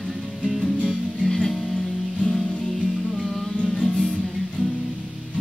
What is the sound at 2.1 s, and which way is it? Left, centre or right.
Music, left.